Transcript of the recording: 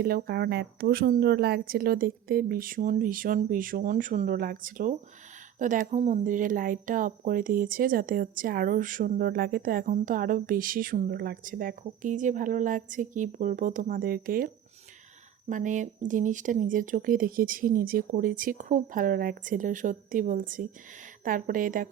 কারণ এত সুন্দর লাগছিল দেখতে, ভীষণ ভীষণ ভীষণ সুন্দর লাগছিল। তো দেখো মন্দিরের লাইটটা অফ করে দিয়েছে যাতে হচ্ছে আরও সুন্দর লাগে। তো এখন তো আরও বেশি সুন্দর লাগছে। দেখো কী যে ভালো লাগছে, কি বলবো তোমাদেরকে, মানে জিনিসটা নিজের চোখে দেখেছি, নিজে করেছি, খুব ভালো লাগছিল সত্যি বলছি। তারপরে দেখো।